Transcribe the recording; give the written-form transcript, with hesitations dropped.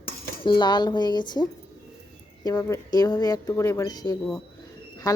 লাল হয়ে গেছে। এভাবে একটু করে এবারে সেঁকবো।